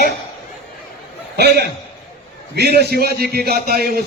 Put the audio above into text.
होय का? वीर शिवाजी की गाथा है वो.